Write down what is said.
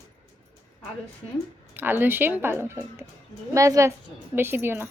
আলু শিম, আলু শিম পালং শাক দিয়ে। ব্যাস ব্যাস, বেশি দিও না।